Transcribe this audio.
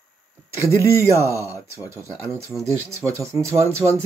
Dritte Liga 2021, 2022.